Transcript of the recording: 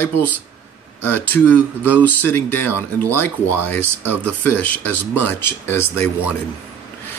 To those sitting down, and likewise of the fish as much as they wanted.